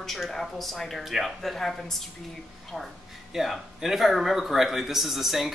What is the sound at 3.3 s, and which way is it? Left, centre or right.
Speech, centre.